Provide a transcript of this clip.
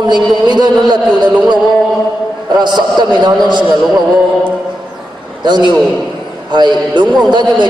Phuamling tuang leader nunc latpiuna lungclou o, ravchaptatmei nac nunc swna lungclou o. Nangniw hei lungc guang dat nimei